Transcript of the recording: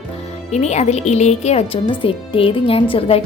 ഇനി അതിൽ ഇലേക്ക് വെച്ചൊന്ന് സെറ്റ് ചെയ്ത് ഞാൻ ചെറുതായിട്ട്.